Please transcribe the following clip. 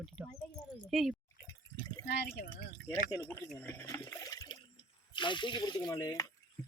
நான் இறக்கவா? இறக்கையில் பிடிச்சிக்கோங்க. நான் தூக்கி பிடிச்சிக்க மாலே.